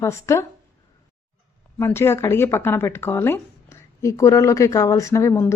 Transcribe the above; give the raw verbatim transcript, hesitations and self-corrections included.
First మంచిగా కడిగి పక్కన పెట్టుకోవాలి. ఈ కూరలోకి కావాల్సినవి ముందు.